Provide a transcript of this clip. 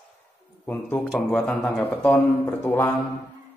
Untuk pembuatan tangga beton bertulang.